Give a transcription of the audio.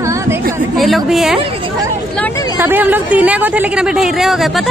ये लोग भी है। तभी हम लोग तीन को थे, लेकिन अभी ढेरे हो गए, पता।